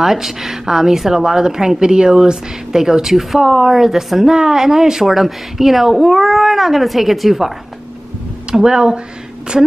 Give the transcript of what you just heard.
Much. He said a lot of the prank videos, they go too far, this and that, and I assured him, you know, we're not going to take it too far. Well, tonight,